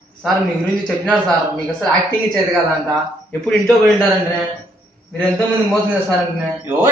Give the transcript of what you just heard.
Sir మీ గురించి చెప్పినారు sir, మీకు అసలు యాక్టింగ్ చేత కదా అంట, ఎప్పుడు ఇంట్లో పోయి ఉంటారంటే, మీరు ఎంతో మంది మోసం చేస్తారంటే. ఎవరు?